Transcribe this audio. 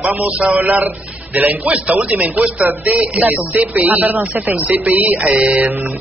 Vamos a hablar de la encuesta, última encuesta de CPI. Ah, perdón, CPI. CPI.